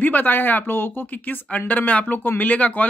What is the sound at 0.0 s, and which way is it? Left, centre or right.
Speech, left.